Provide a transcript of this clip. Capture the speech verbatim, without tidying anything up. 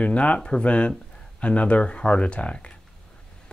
Do not prevent another heart attack.